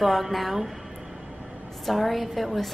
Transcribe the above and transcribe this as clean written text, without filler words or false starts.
Vlog now. Sorry if it was